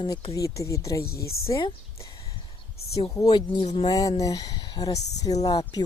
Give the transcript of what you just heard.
Квіти від Раїси. Сьогодні в мене розцвіла.